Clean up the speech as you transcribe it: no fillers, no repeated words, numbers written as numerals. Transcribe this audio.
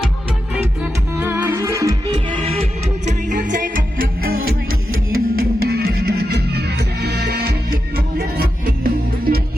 มันไม่ขาด นี่ผู้ชายหัวใจของทำตัว